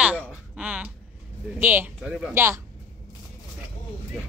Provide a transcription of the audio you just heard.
Ha. Okey. Dah.